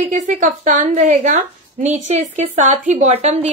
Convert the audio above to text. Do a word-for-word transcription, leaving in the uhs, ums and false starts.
तरीके से कफ्तान रहेगा, नीचे इसके साथ ही बॉटम दिया।